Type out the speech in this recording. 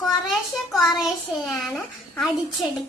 കുറേശ്ശെ കുറേശ്ശെയാണ് അടിച്ചെടുക്കുന്നത്.